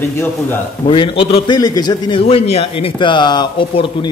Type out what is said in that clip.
32 pulgadas. Muy bien, otro tele que ya tiene dueña en esta oportunidad.